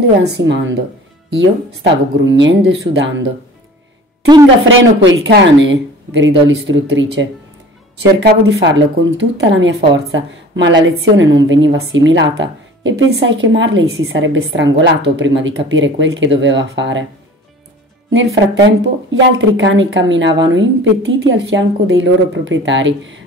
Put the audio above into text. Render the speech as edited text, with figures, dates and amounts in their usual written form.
E ansimando. Io stavo grugnendo e sudando. Tenga freno quel cane! Gridò l'istruttrice. Cercavo di farlo con tutta la mia forza, ma la lezione non veniva assimilata e pensai che Marley si sarebbe strangolato prima di capire quel che doveva fare. Nel frattempo gli altri cani camminavano impettiti al fianco dei loro proprietari,